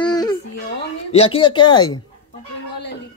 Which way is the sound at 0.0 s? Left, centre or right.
Centre.